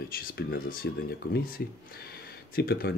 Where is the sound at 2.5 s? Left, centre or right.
Left.